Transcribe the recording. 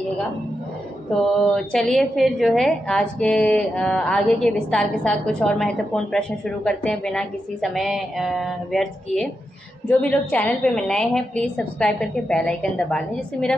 तो चलिए फिर जो है आज के आगे के विस्तार के साथ कुछ और महत्वपूर्ण प्रश्न शुरू करते हैं बिना किसी समय व्यर्थ किए। जो भी लोग चैनल पे नए हैं प्लीज़ सब्सक्राइब करके बेल आइकन दबा लें, जिससे मेरा।